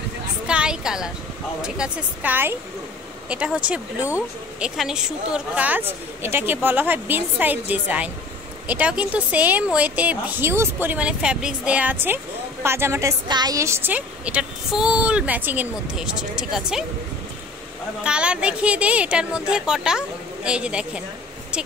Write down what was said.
Sky colour, ঠিক আছে, sky. এটা হচ্ছে ব্লু, এখানে সুতোর কাজ, এটাকে বলা হয় বিন সাইড ডিজাইন। এটাও কিন্তু সেম ওয়েতে হিউজ পরিমাণে ফ্যাব্রিক্স দেয়া আছে। পাজামাটা স্কাই এসছে, এটা ফুল ম্যাচিং এর মধ্যে এসছে, ঠিক আছে। কালার দেখিয়ে দেই এটার মধ্যে কটা, এই যে দেখেন, ঠিক।